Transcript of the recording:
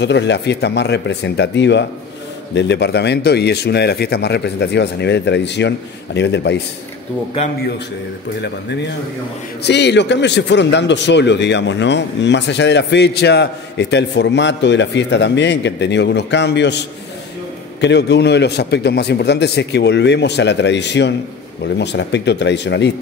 Nosotros la fiesta más representativa del departamento y es una de las fiestas más representativas a nivel de tradición, a nivel del país. ¿Tuvo cambios después de la pandemia? Sí, los cambios se fueron dando solos, digamos, ¿no? Más allá de la fecha, está el formato de la fiesta también, que ha tenido algunos cambios. Creo que uno de los aspectos más importantes es que volvemos a la tradición, volvemos al aspecto tradicionalista.